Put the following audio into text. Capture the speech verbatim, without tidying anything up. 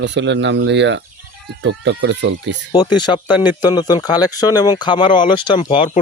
রসুলের নাম লইয়া টুকটাক করে চলতেছে। প্রতি সপ্তাহে নিত্য নতুন কালেকশন এবং খামার অলস টাইম ভরপুর।